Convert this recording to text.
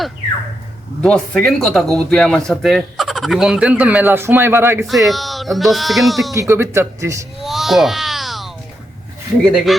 10 second কথা কব তুই আমার সাথে? জীবন তেন তো মেলা সময় বাড়া গেছে, আর 10 সেকেন্ড তুই কি কবি চাচ্ছিস ক। দেখে দেখে।